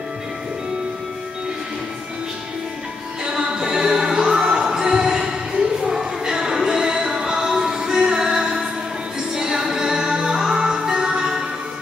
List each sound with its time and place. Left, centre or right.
3.3 s music: centre
5.8 s a sound: centre
6.6 s music: centre